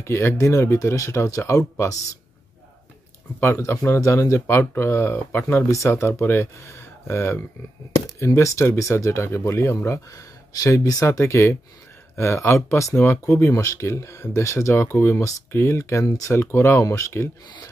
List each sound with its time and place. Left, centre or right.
0.0 s speech: left
3.3 s speech: left